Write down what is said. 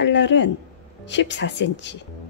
칼날은 14cm.